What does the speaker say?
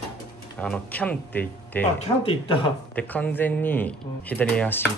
キャンって言って、あ、キャンって言った。で、完全に左足。